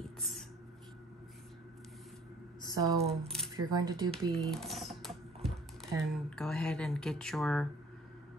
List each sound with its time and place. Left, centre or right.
0.2 s a sound: centre
2.6 s speech: centre
4.1 s typing: centre
6.1 s speech: centre